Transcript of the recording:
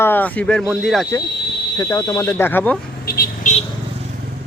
শিবের মন্দির আছে, সেটাও তোমাদের দেখাবো।